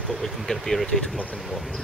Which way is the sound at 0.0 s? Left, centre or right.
Centre.